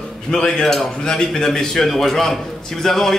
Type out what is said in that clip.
Je me régale. Alors je vous invite, mesdames, messieurs, à nous rejoindre. Si vous avez envie.